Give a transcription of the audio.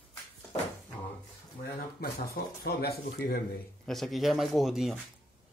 Pronto. Amanhã vamos começar só nessa do fio vermelho. Essa aqui já é mais gordinha, ó.